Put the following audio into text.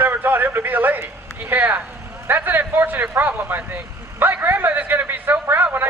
Never taught him to be a lady. Yeah, that's an unfortunate problem, I think. My grandmother's gonna be so proud when I